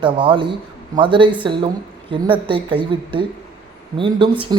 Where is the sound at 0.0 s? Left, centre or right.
Right.